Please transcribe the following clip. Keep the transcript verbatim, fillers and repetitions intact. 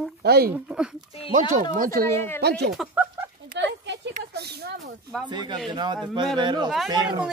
Ay, Moncho, Moncho, Pancho. Entonces, ¿qué, chicos? Continuamos. Vamos. Sí, continuamos después de ver los perros.